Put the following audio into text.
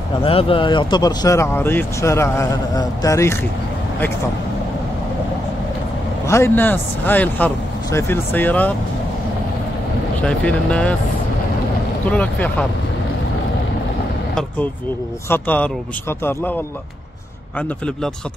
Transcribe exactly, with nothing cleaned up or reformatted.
يعني هذا يعتبر شارع عريق، شارع تاريخي أكثر. وهاي الناس، هاي الحرب، شايفين السيارات، شايفين الناس، كله لك في حرب، خاركوف وخطر ومش خطر. لا والله، عندنا في البلاد خطر.